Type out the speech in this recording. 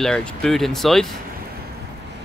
Large boot inside.